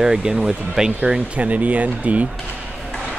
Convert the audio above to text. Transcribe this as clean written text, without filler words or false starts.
Again with Banker and Kennedy and D.